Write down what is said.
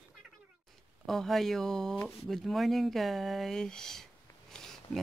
Ohayo. Good morning, guys.